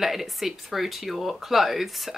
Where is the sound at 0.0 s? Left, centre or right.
Centre.